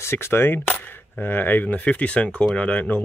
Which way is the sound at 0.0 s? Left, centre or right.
Left.